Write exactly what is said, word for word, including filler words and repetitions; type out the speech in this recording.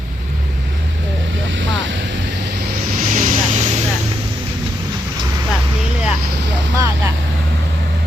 โอ้เยอะมาก แบบนี้แหละ แบบนี้เลยอะเยอะมากอะ